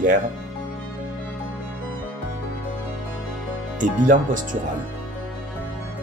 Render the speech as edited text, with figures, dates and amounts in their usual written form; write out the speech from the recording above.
Et bilan postural.